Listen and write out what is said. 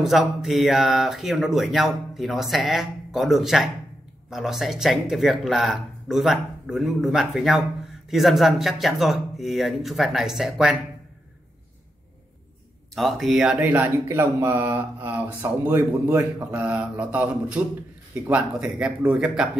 Rộng thì khi nó đuổi nhau thì nó sẽ có đường chạy và nó sẽ tránh cái việc là đối mặt với nhau. Thì dần dần chắc chắn rồi thì những chú vẹt này sẽ quen. Đó, thì đây là những cái lồng mà 60, 40 hoặc là nó to hơn một chút thì các bạn có thể ghép đôi ghép cặp.